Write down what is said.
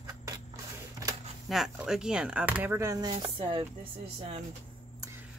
Now, again, I've never done this, so this is